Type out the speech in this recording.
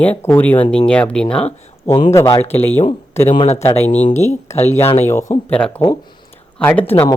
கூறி வந்தீங்க அப்படின்னா உங்கள் வாழ்க்கையிலையும் திருமண தடை நீங்கி கல்யாண யோகம் பிறக்கும். அடுத்து நம்ம